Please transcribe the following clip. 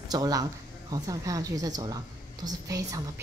走廊，哦，这样看上去，这走廊都是非常的。